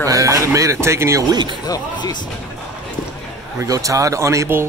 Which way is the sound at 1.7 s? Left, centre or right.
Left.